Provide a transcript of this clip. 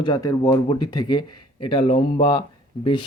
জাতের বরবটি থেকে এটা লম্বা বেশি।